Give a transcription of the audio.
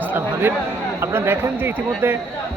ইসলাম হাবিব। আপনারা দেখেন যে ইতিমধ্যে